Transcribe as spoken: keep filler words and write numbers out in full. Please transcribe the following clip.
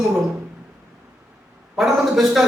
வரும். படம் வந்து பெஸ்ட்டாக.